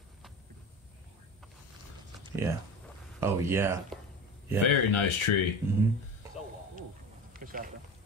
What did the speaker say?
Yeah. Oh, yeah. Yeah. Very nice tree. Mm-hmm. So long. Good shot, though.